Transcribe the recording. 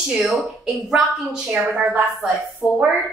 To a rocking chair with our left foot forward.